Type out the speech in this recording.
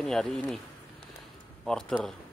Ini hari ini order.